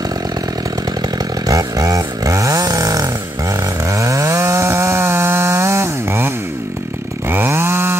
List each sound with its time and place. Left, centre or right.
1.1 s chainsaw: right